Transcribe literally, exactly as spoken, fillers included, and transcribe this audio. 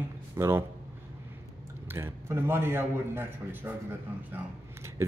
Middle. Okay. For the money, I wouldn't actually, so I'll give it a thumbs down. If